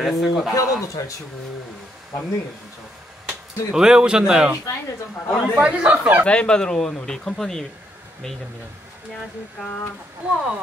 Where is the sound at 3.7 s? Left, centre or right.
Centre.